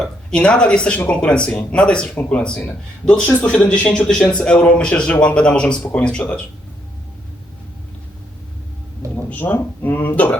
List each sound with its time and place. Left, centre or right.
0.0 s a man's voice: centre
9.3 s speech: left